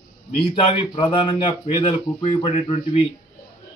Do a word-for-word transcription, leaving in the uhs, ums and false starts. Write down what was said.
మిగతావి ప్రధానంగా పేదలకు ఉపయోగపడేటువంటివి.